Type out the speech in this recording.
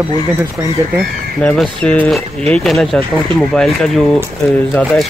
बोलते हैं, फिर इसको एंड करते हैं। मैं बस यही कहना चाहता हूँ कि मोबाइल का जो ज़्यादा।